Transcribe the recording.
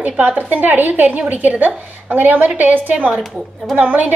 ഈ പാത്രത്തിന്റെ അടിയിൽ കരിഞ്ഞു പിടിക്കരുത്, അങ്ങനെയാകുമ്പോൾ ഒരു ടേസ്റ്റേ മാറിപ്പോവും. അപ്പോൾ നമ്മളതിന്റെ